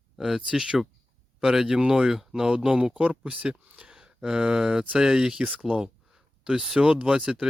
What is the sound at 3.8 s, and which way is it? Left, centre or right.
Speech, right.